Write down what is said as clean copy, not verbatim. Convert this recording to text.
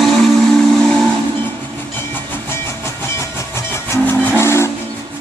(no speech)